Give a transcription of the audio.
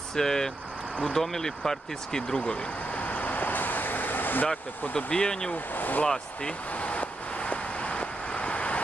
Se udomili partijski drugovi. Dakle, po dobijanju vlasti.